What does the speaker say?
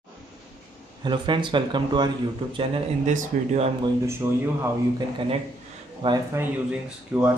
Hello friends, welcome to our YouTube channel. In this video I'm going to show you how you can connect Wi-Fi using QR.